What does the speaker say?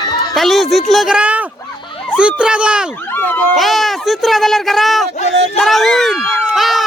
তাহলে জিতলো কারা? চিত্রা দল। হ্যাঁ, চিত্রা দলের কারা? তারা উইন।